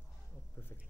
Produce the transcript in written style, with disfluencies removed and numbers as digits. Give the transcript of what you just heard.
Oh, perfect.